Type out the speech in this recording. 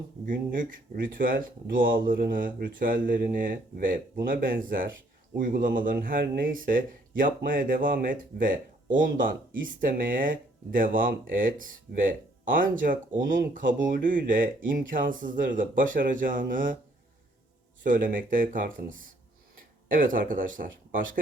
Günlük ritüel dualarını, ritüellerini ve buna benzer uygulamaların her neyse yapmaya devam et ve ondan istemeye devam et ve ancak onun kabulüyle imkansızları da başaracağını söylemekte kartımız. Evet arkadaşlar, başka